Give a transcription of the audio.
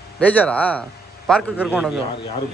ಬೇಜಾರಾ? Park ಕರ್ಕೊಂಡು ಹೋಗು. ಯಾರು?